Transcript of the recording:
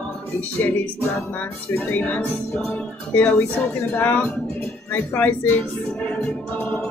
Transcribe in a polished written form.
He shed his blood, man, to redeem us. Who are we talking about? No prizes.